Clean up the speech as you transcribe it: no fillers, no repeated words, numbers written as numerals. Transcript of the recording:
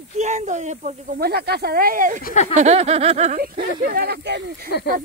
Entiendo, porque como es la casa de ella.